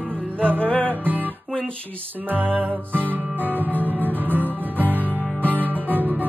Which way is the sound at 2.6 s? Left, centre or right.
Right.